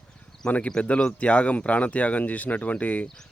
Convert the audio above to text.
మనకి పెద్దలు త్యాగం, ప్రాణత్యాగం చేసినటువంటి.